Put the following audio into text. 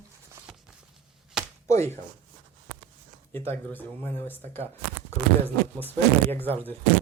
Поїхали! І так, друзі, у мене ось така крутезна атмосфера, як завжди.